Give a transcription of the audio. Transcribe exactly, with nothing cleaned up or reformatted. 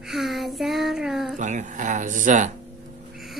Hazara. Haza.